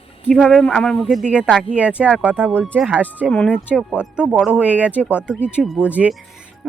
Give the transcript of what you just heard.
কিভাবে আমার মুখের দিকে তাকিয়ে আছে আর কথা বলছে, হাসছে, মনে হচ্ছে কত বড় হয়ে গেছে, কত কিছু বোঝে।